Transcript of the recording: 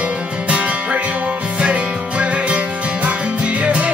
I pray you won't fade away. I can be a